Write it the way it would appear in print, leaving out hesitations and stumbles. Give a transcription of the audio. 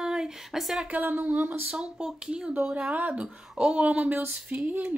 Ai, mas será que ela não ama só um pouquinho Dourado? Ou ama meus filhos?